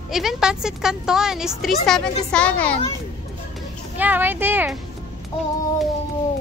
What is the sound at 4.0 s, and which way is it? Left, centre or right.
Speech, centre.